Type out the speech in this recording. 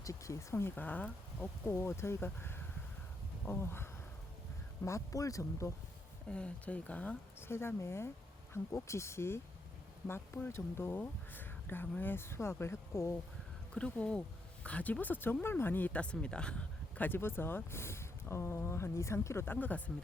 솔직히 송이가 없고 저희가 맛볼 정도, 예, 저희가 세 자매 한 꼭지씩 맛볼 정도량의 수확을 했고, 그리고 가지버섯 정말 많이 땄습니다. 가지버섯 한 2, 3kg 딴 것 같습니다.